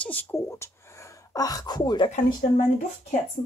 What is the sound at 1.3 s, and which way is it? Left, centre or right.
Speech, left.